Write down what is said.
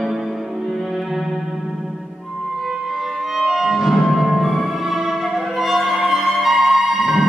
(no speech)